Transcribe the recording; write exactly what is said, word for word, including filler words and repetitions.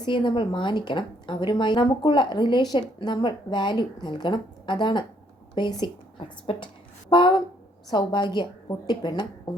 നമ്മൾ മാനിക്കണം. അവരുമായി നമുക്കുള്ള റിലേഷൻ നമ്മൾ വാല്യൂ നൽകണം. അതാണ് ബേസിക് റെസ്പെക്റ്റ്. പാവം സൗഭാഗ്യ പൊട്ടിപ്പെണ്ണ്.